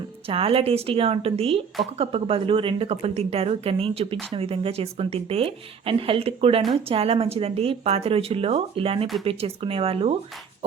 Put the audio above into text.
చాలా టేస్టీగా ఉంటుంది. ఒక కప్పుకు బదులు 2 కప్పులు తింటారు ఇక్కడ నేను చూపించిన విధంగా చేసుకుని తింటే. అండ్ హెల్త్కి కూడాను చాలా మంచిదండి. పాత రోజుల్లో ఇలానే ప్రిపేర్ చేసుకునేవాళ్ళు.